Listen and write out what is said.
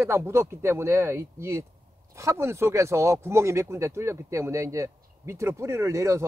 다 묻었기 때문에 이 화분 속에서 구멍이 몇 군데 뚫렸기 때문에 이제 밑으로 뿌리를 내려서.